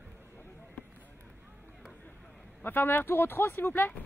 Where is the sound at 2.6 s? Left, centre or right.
Left.